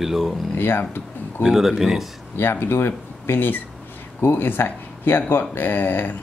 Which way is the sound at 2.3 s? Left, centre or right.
Left.